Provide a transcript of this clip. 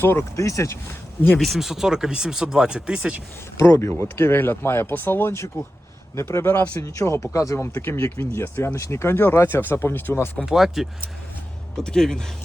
40 тисяч, ні, 840, а 820 тисяч пробігу. Отакий вигляд має по салончику. Не прибирався нічого, показую вам таким, як він є. Стояночний кондьор, рація, все повністю у нас в комплекті. Отакий він.